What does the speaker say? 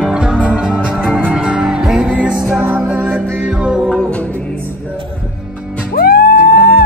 Maybe it's time to let the old ways die.